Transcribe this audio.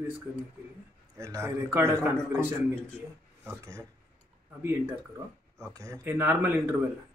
करने के लिए रिकॉर्डर कॉन्फ़िगरेशन मिलती है। ओके। अभी एंटर करो। ओके। ये नॉर्मल इंटरवल।